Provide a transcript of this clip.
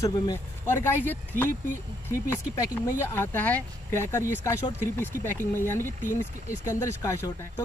रुपये में। और गाइस ये 3 पीस की पैकिंग में ये आता है क्रैकर, ये sky shot 3 piece की पैकिंग में, यानी कि 3 इसके अंदर स्काई शॉट है। तो।